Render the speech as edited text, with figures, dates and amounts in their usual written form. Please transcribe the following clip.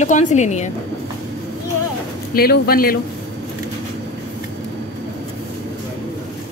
तो कौन सी लेनी है? ले लो, वन ले लो।